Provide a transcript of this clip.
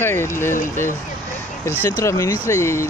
El centro administra y